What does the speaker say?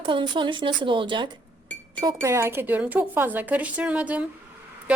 Bakalım sonuç nasıl olacak? Çok merak ediyorum. Çok fazla karıştırmadım.